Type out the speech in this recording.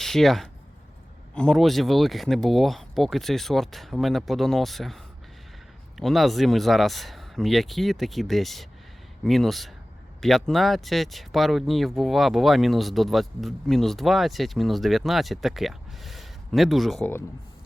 Ще морозів великих не було, поки цей сорт в мене плодоносить. У нас зими зараз м'які, такі десь мінус 15 пару днів бува мінус до 20, мінус 20, мінус 19, таке. Не дуже холодно.